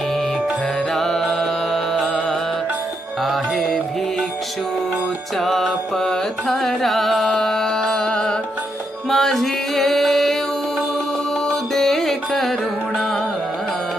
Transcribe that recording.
खरा आहे भिक्षू चापधरा, माझी येऊ दे करुणा.